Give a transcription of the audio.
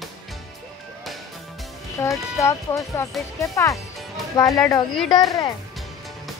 Third stop post office के पास वाला doggy डर रहा है।